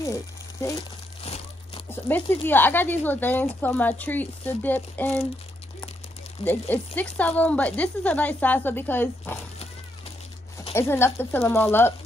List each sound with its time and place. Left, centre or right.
0.0 s crumpling: centre
1.9 s speech: centre
6.4 s speech: centre
10.6 s speech: centre